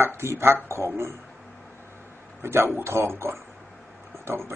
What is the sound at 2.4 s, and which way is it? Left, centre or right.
Speech, right.